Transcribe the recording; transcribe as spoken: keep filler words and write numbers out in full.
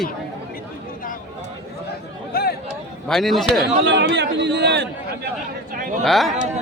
ভাই নিয়ে নিছে? হ্যাঁ।